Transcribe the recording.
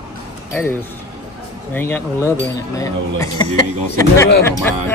That is, they ain't got no leather in it, man. No leather. You ain't going to see no leather on mine.